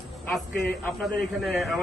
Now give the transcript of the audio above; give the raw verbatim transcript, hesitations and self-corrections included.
আজকে আপনাদের এখানে।